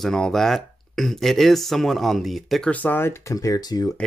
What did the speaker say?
And all that. It is somewhat on the thicker side compared to